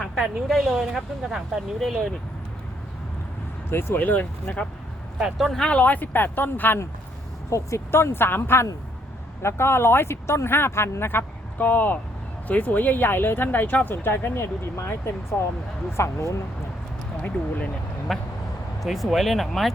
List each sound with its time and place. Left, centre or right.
0.0 s a woman's voice: centre
3.7 s speech: left
5.5 s speech: centre
5.8 s speech: left
7.5 s speech: left
17.2 s speech: left
18.1 s a woman's voice: centre